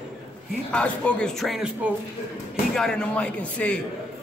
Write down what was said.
I spoke, his trainer spoke. He got in the mic and said,